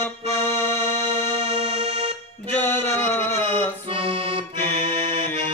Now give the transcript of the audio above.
जरा सुन के।